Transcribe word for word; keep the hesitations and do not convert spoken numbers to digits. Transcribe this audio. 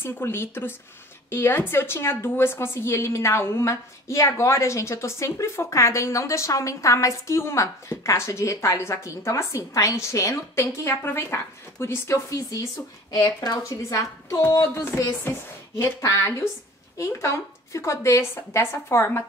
Cinco litros. E antes eu tinha duas, consegui eliminar uma. E agora, gente, eu tô sempre focada em não deixar aumentar mais que uma caixa de retalhos aqui. Então, assim, tá enchendo, tem que reaproveitar. Por isso que eu fiz isso, é, pra utilizar todos esses retalhos. Então, ficou dessa, dessa forma.